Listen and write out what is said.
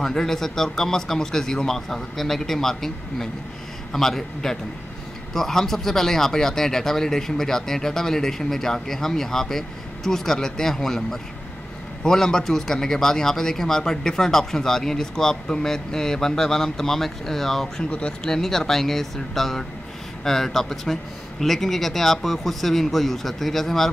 100 ले सकता है और कम अज़ कम उसके 0 मार्क्स आ सकते हैं, नेगेटिव मार्किंग नहीं है हमारे डाटा में। तो हम सबसे पहले यहाँ पर जाते हैं, डाटा वैलिडेशन पे जाते हैं। डाटा वैलिडेशन में जाके हम यहाँ पे चूज़ कर लेते हैं whole number. Whole number choose करने के बाद यहाँ पे देखिए हमारे पास डिफरेंट ऑप्शंस आ रही हैं, जिसको आप मैं one by one हम तमाम ऑप्शन को तो एक्सप्लेन नहीं कर पाएंगे इस टॉपिक्स में, लेकिन क्या कहते हैं आप खुद से भी इनको यूज़ करते हैं। जैसे हमारे